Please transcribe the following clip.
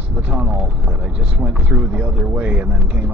The tunnel that I just went through the other way and then came